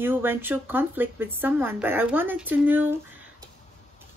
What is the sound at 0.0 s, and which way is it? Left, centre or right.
Speech, centre.